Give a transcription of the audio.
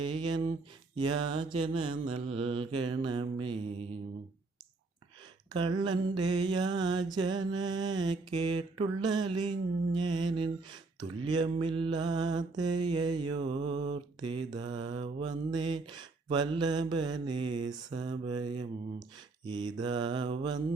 N യാചന നൽകണമേ. കള്ളന്റെ യാചന കേട്ടുള്ളലിഞ്ഞനിൻ തുല്യമില്ലാത്തയോർത്തിതാ വന്നേ വല്ലഭനേ സഭയം ഇതാ.